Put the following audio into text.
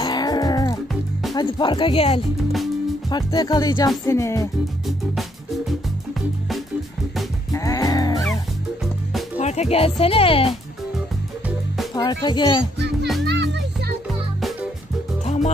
Hadi parka gel. Parkta yakalayacağım seni. Parka gelsene. Parka gel. Tamam.